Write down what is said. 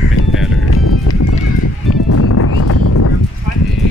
Been better.